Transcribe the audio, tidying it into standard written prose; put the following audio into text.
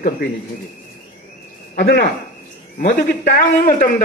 ꯀꯝꯄꯦꯅꯤꯁꯤꯡꯁꯦ꯫ ꯑꯗꯨꯅ ꯃꯗꯨꯒꯤ ꯇꯥꯡꯕ ꯃꯇꯝꯗ꯫